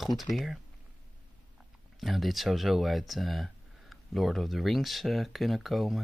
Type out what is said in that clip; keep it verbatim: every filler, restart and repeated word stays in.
Goed weer. Nou, dit zou zo uit uh, Lord of the Rings uh, kunnen komen.